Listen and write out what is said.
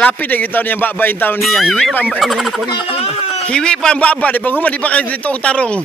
Lapid na taon niya baba yung taon niya. Hiwi pa ang baba, di pa human di pa kayo dito og tarong.